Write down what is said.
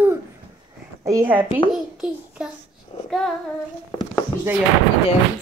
Are you happy? Is that your happy dance?